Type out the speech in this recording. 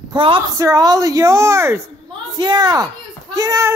Props are all yours. Sierra, get out.